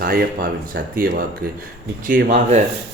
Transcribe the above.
சாய்பாபாவின் சத்திய வாக்கு. நிச்சயமாக.